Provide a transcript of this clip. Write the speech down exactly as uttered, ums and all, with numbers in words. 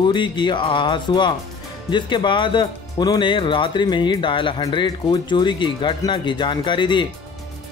चोरी की आभास हुआ, जिसके बाद उन्होंने रात्रि में ही डायल हंड्रेड को चोरी की घटना की जानकारी दी।